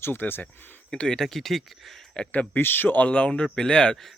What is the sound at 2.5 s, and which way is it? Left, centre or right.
Speech, left.